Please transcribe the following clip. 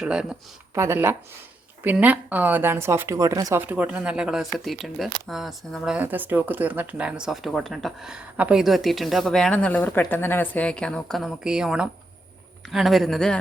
ഉള്ളതായിരുന്നു. അപ്പോൾ അതല്ല. പിന്നെ ഇതാണ് soft cotton. Soft cotton നല്ല കളേഴ്സ് എത്തിയിട്ടുണ്ട്. നമ്മുടെ സ്റ്റോക്ക് തീർന്നിട്ടുണ്ടായിരുന്നു സോഫ്റ്റ് കോട്ടൺ കേട്ടോ. അപ്പോൾ ഇതും എത്തിയിട്ടുണ്ട്. അപ്പോൾ വേണമെന്നുള്ളവർ പെട്ടെന്ന് തന്നെ മെസ്സേജ് അയക്കാൻ നോക്കുക. നമുക്ക് ഈ ഓണം ആണ് വരുന്നത്.